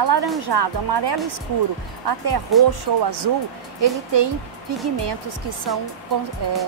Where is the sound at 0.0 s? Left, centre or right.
Right.